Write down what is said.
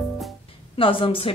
Nós vamos